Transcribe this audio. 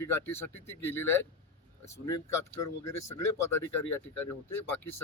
गाठीसाठी ती गेलेले आहेत. सुनील काटकर वगैरे सगळे पदाधिकारी या ठिकाणी होते. बाकी.